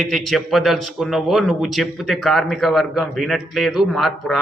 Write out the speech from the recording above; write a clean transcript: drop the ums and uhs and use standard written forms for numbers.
అయితే చెప్పదలుచుకున్నావో నువ్వు చెప్తే కార్మిక వర్గం వినట్లేదు, మార్పు.